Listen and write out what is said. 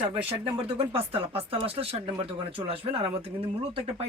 4/60 নম্বর দোকান, পাঁচতলা। পাঁচতলা আসলে 60 নম্বর দোকানে চলে আসবেন। আর আমাদের কিন্তু মূলত একটা।